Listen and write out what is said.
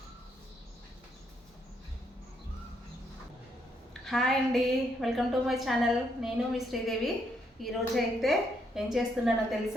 Hi అండి, welcome to my channel. నేను మీ శ్రీదేవి. ఈరోజు అయితే ఏం చేస్తున్నానో తెలుసా?